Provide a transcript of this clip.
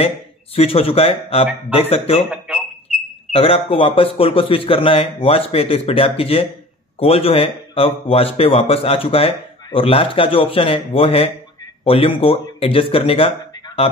Switch हो चुका है, आप देख सकते हो। अगर आपको वापस कॉल को स्विच करना है वॉच पे तो इस पर टैप कीजिए, कॉल जो है अब वॉच पे वापस आ चुका है। और लास्ट का जो ऑप्शन है वो है वॉल्यूम को एडजस्ट करने का। आप